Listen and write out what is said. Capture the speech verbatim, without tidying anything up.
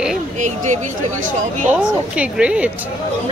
এই table table সবই। ও ওকে, great.